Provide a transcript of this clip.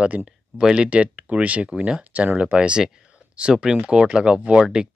Din validate kurise koina janibole pai ase. Supreme Court laga verdict.